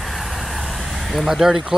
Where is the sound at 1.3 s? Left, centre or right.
Centre.